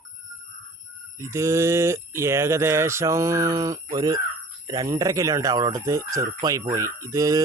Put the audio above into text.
ഇത് ഏകദേശം ഒരു 2.5 കിലോ ഉണ്ടാവുള്ളൂ. ചെറുപ്പമായി പോയി. ഇത്.